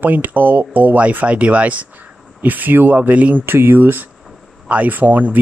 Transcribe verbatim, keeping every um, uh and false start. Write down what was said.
point oh or Wi-Fi device if you are willing to use iPhone.